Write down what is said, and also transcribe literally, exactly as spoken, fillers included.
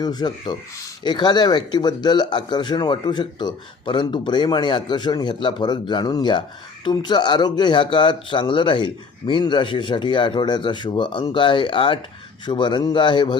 येऊ शकतं. एखाद्या व्यक्तीबद्दल आकर्षण वाटू शकतं, परंतु प्रेम आणि आकर्षण ह्यातला फरक जाणून घ्या. तुमचं आरोग्य ह्या काळात चांगलं राहील. मीन राशीसाठी या आठवड्याचा शुभ अंक आहे आठ, शुभ रंग आहे.